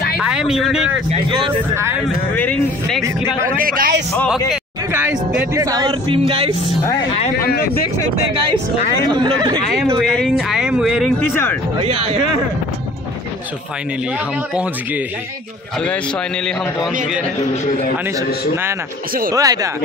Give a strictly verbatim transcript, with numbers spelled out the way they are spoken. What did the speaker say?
I am unique because I am wearing next. Okay guys. Okay guys, that is our team guys. I am हम लोग देख सकते हैं guys. I am I am wearing I am wearing T-shirt. Yeah, yeah. So finally हम पहुंच गए हैं। So guys finally हम पहुंच गए हैं। अनिश नया ना ओ आइता।